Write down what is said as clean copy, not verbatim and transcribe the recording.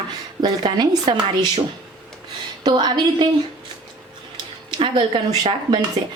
ગલકાને સમારીશું. તો આવી રીતે આ ગલકાનું શાક બનશે.